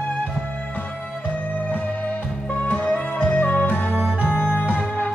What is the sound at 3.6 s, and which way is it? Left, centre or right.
Music, left.